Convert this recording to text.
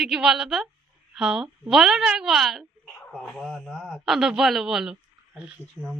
কি বলো তো? হ্যাঁ, বলো না একবার। বাবা না। বলো বলো। আরে কিছু নাম।